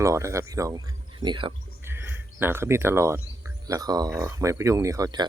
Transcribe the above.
ลอดนะครับ พี่น้องนี่ครับ น้ำเขามีตลอด แล้วก็ไม้พะยุงนี่เขาจะ